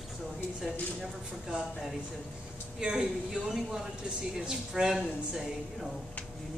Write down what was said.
So he said he never forgot that. He said, here, he only wanted to see his friend and say, you know, you